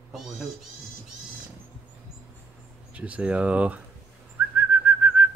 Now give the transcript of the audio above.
한번 해 주세요.